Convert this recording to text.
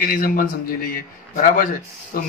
Mechanism પણ સમજી લઈએ, બરાબર છે? તો.